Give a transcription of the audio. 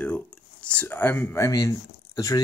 I mean, it's really.